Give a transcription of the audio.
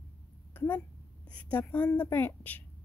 Come on, step on the branch.